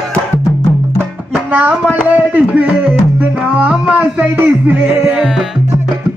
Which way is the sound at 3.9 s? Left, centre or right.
Right.